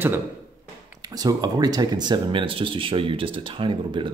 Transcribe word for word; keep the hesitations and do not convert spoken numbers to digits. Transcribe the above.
To them. So I've already taken seven minutes just to show you just a tiny little bit of